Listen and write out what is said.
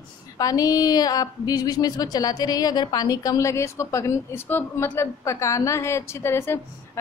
पानी आप बीच बीच में इसको चलाते रहिए, अगर पानी कम लगे इसको मतलब पकाना है अच्छी तरह से।